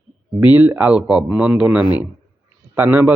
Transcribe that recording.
বিল আলকব, মন্দ নামে। তানাবা।